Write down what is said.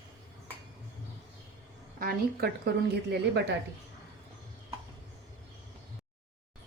आणि कट करून घेतलेले बटाटे.